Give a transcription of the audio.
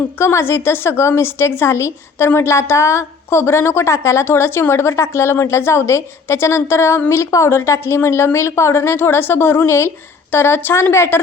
नेमकं माझं इथं सगळं मिस्टेक झाली. तर म्हटलं आता खोबरं नको टाकायला, थोडं चिमटभर टाकलेलं म्हटलं जाऊ दे. त्याच्यानंतर मिल्क पावडर टाकली, म्हटलं मिल्क पावडरने थोडंसं भरून येईल. तर छान बॅटर.